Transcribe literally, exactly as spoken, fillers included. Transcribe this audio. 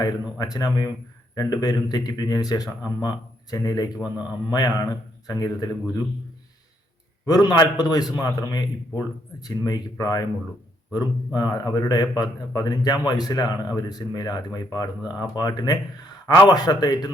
ആയിരുന്നു. അച്ഛനും അമ്മയും രണ്ടുപേരും തെറ്റിപ്പിരിഞ്ഞതിന് ശേഷം അമ്മ ചെന്നൈയിലേക്ക് വന്നു. അമ്മയാണ് സംഗീതത്തിലെ ഗുരു. വെറും നാൽപ്പത് വയസ്സ് മാത്രമേ ഇപ്പോൾ ചിന്മയിക്ക് പ്രായമുള്ളൂ. വെറും അവരുടെ പതിനഞ്ചാം വയസ്സിലാണ് അവർ സിനിമയിൽ ആദ്യമായി പാടുന്നത്. ആ പാട്ടിനെ ആ വർഷത്തെ ഏറ്റവും